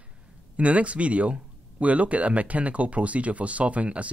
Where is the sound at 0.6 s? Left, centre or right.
Right.